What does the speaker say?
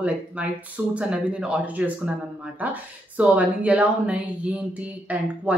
Like night suits అనేవి నేను order చేసుకున్నాను అనమాట. సో అవన్నీ ఎలా ఉన్నాయి ఏంటి అండ్